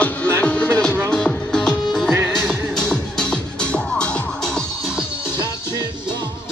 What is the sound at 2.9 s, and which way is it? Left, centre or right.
Music, centre.